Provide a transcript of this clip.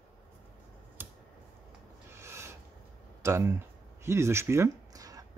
Dann hier dieses Spiel.